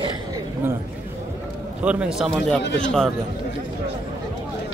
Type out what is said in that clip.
Mana 4000 somon deyapti qo'chqorni.